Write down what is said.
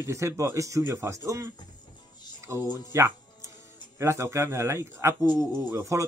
Dezember ist schon wieder fast um. Und ja, lasst auch gerne ein Like, Abo oder Follow.